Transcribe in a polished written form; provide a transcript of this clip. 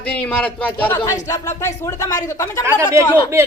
મારા ચાર ગામ. થાય લપ લપ થાય છોડ તમારી તો તમે કેમ લપ લપ કાકા બે જો બે.